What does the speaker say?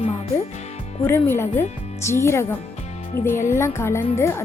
மாவு, குருமிளகு, ஜீரகம் இதையெல்லாம் கலந்து.